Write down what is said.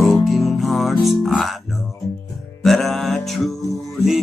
Broken hearts, I know that I truly.